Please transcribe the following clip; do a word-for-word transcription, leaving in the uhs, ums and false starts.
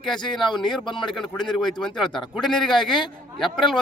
ಕೇಸಿ ನಾವು ನೀರು ಬಂದ್ ಮಾಡ್ಕೊಂಡು ಕುಡಿ ನೀರಿಗೆ ಹೋಯ್ತೀವಿ ಅಂತ ಹೇಳ್ತಾರೆ. ಕುಡಿ ನೀರಿಗಾಗಿ ಏಪ್ರಿಲ್.